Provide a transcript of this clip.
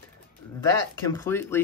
That completely